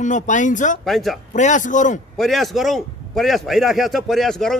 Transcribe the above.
पाइन्छ, पाइन्छ। प्रयास गरौँ, प्रयास गरौँ, प्रयास भइराखेको छ, प्रयास गरौँ।